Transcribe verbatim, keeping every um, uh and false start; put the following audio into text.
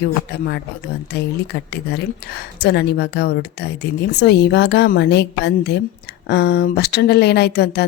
ಊಟ ಮಾಡ್ಬೋದು ಅಂತ ಹೇಳಿ ಕಟ್ಟಿದ್ದಾರೆ. ಸೊ ನಾನಿವಾಗ ಹೊರಡ್ತಾ ಇದ್ದೀನಿ. ಸೊ ಇವಾಗ ಮನೆಗೆ ಬಂದೆ. ಬಸ್ ಸ್ಟ್ಯಾಂಡಲ್ಲಿ ಏನಾಯಿತು ಅಂತ.